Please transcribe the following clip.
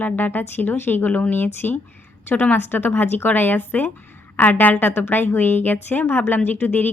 ডাঁটা ছিল সেইগুলোও নিয়েছি। ছোটো মাছটা তো ভাজি করাই আছে, আর ডালটা তো প্রায় হয়েই গেছে। ভাবলাম যে একটু দেরি।